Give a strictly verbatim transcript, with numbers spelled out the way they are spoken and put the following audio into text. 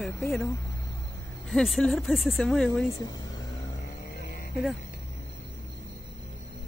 Pero el celular parece que se mueve, buenísimo. Mirá.